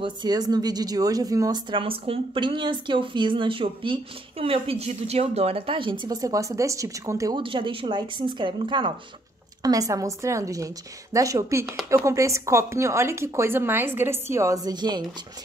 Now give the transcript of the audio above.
Vocês, no vídeo de hoje eu vim mostrar umas comprinhas que eu fiz na Shopee e o meu pedido de Eudora, tá, gente? Se você gosta desse tipo de conteúdo, já deixa o like e se inscreve no canal. Começar mostrando, gente, da Shopee, eu comprei esse copinho, olha que coisa mais graciosa, gente.